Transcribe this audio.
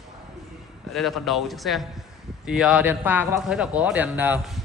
Đây là phần đầu của chiếc xe. Thì đèn pha các bác thấy là có đèn.